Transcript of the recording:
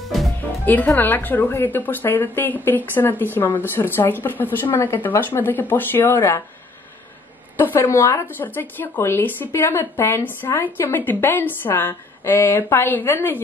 Ήρθα να αλλάξω ρούχα γιατί, όπως θα είδατε, υπήρξε ένα ατύχημα με το σορτσάκι. Προσπαθούσαμε να κατεβάσουμε εδώ και πόση ώρα το φερμουάρα, το σορτσάκι είχε κολλήσει. Πήραμε πένσα και με την πένσα πάλι δεν έγινε.